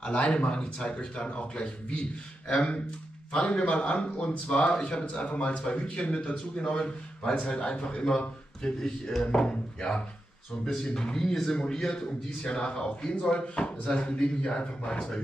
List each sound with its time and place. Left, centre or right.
0.0 s a man's voice: left
1.3 s a man's voice: left